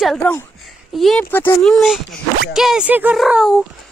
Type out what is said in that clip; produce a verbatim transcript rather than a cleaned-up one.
चल रहा हूँ, ये पता नहीं मैं कैसे कर रहा हूँ।